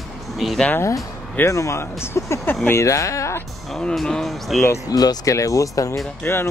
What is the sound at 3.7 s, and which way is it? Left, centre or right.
Speech, centre.